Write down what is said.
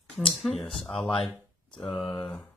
Yes, I like.